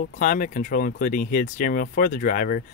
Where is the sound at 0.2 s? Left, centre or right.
Left.